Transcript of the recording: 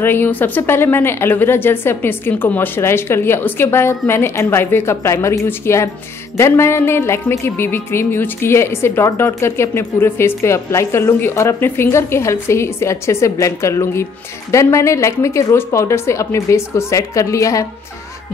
रही हूँ। सबसे पहले मैंने aloe vera gel से अपनी स्किन को मॉइस्चराइज कर लिया। उसके बाद मैंने NYBA का प्राइमर यूज किया है। Then मैंने लैक्मे की BB cream use की है। इसे डॉट डॉट करके अपने पूरे फेस पे अप्लाई कर लूँगी और अपने फिंगर के हेल्प से ही इसे अच्छे से ब्लेंड कर लूँगी। Then मैंने लैक्मे के रोज़ पाउडर से अपने बेस को सेट कर लिया है।